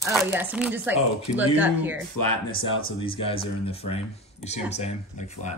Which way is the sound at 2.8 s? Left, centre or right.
Centre.